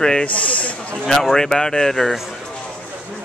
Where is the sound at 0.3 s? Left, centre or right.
Left.